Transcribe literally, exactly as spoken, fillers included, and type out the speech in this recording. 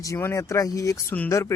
जीवनयात्रा ही एक सुंदर.